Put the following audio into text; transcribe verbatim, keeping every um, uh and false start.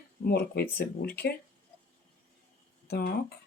Моркви і цибульки. Так.